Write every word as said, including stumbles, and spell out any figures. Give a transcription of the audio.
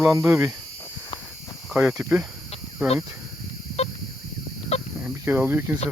Zorlandığı bir kaya tipi granit. Yani bir kere alıyor, ikinci sefer.